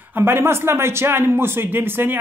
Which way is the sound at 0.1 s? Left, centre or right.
Right.